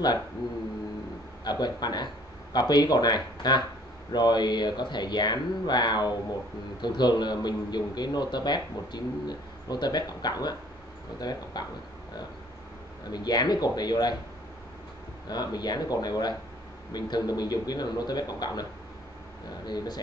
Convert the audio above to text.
Là à quên, khoan đã, copy cái cột này ha, rồi có thể dán vào một, thường thường là mình dùng cái Notepad 19, Notepad cộng cộng á, Notepad cộng cộng á. Đó. Mình dán cái cột này vô đây. Đó, mình dán cái cột này vô đây. Mình thường là mình dùng cái là Notepad cộng cộng này. Đó, thì nó sẽ.